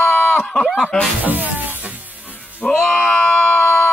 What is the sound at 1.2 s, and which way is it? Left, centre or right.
Speech, right.